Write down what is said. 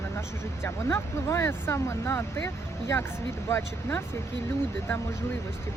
На наше життя. Вона впливає саме на те, як світ бачить нас, які люди та можливості.